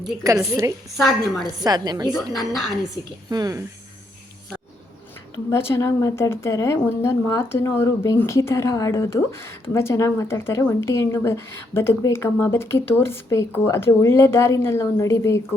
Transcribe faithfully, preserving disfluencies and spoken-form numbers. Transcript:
ಕಲಿಸ್ರಿ. ಸಾಧನೆ ಮಾಡಿಸ್ರಿ. ಸಾಧನೆ. ಇದು ನನ್ನ ಅನಿಸಿಕೆ. ಹ್ಞೂ. ತುಂಬ ಚೆನ್ನಾಗಿ ಮಾತಾಡ್ತಾರೆ. ಒಂದೊಂದು ಮಾತನ್ನು ಅವರು ಬೆಂಕಿ ಥರ ಆಡೋದು. ತುಂಬ ಚೆನ್ನಾಗಿ ಮಾತಾಡ್ತಾರೆ. ಒಂಟಿ ಹೆಣ್ಣು ಬ ಬದುಕಬೇಕಮ್ಮ, ಬದುಕಿ ತೋರಿಸ್ಬೇಕು, ಆದರೆ ಒಳ್ಳೆ ದಾರಿನಲ್ಲಿ ನಾವು ನಡಿಬೇಕು.